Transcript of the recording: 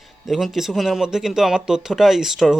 দেখুন, কিছুক্ষণের মধ্যে কিন্তু আমার তথ্যটা স্টোর।